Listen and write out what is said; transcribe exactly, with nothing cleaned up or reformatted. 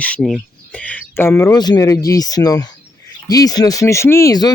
Смішні. Там розміри дійсно, дійсно смішні і зовсім.